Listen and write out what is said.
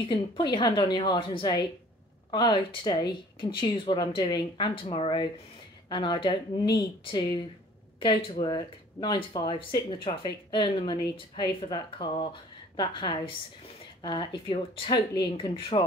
You can put your hand on your heart and say, I today can choose what I'm doing and tomorrow, and I don't need to go to work 9 to 5, sit in the traffic, earn the money to pay for that car, that house. If you're totally in control.